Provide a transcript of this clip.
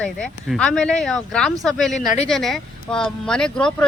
ಇದೆ. ಆಮೇಲೆ ಗ್ರಾಮ ಸಭೆಯಲ್ಲಿ ನಡೀದೇನೆ ಮನೆ ಗೃಹ.